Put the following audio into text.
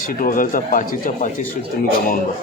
Seat वगळता पाचीच्या पाचही seat तुम्ही गमावून बसा.